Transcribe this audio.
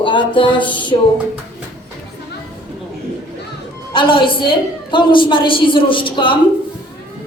Adasiu. Alojzy, pomóż Marysi z różdżką.